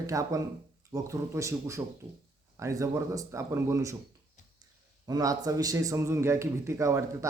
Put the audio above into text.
आपण वक्तृत्व शिकू शकतो आणि जबरदस्त आपण बनू शकतो. म्हणून आजचा विषय समजून घ्या की भीती का वाटते. तर.